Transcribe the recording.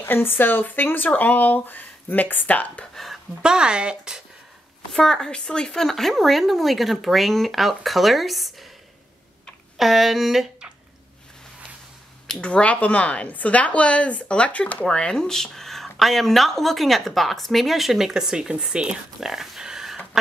And so things are all mixed up. But for our silly fun, I'm randomly gonna bring out colors and drop them on. So that was Electric Orange. I am not looking at the box. Maybe I should make this so you can see there.